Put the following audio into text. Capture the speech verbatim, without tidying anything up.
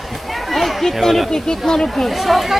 कितना रुपये, कितना रुपये?